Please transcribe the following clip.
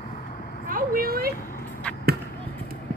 Oh, Willie.